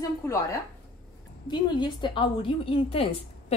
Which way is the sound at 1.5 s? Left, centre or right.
Centre.